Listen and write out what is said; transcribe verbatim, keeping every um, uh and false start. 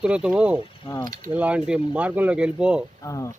కృతము ఆ, ఇలాంటి మార్గంలోకి వెళ్ళిపో. ఆ.